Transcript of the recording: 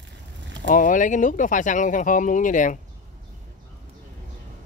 Ôi lấy cái nước đó pha xăng luôn, xăng thơm luôn như đèn.